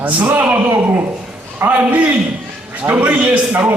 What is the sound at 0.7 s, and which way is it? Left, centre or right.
Speech, right.